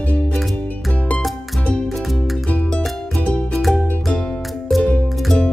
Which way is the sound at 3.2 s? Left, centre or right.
Left.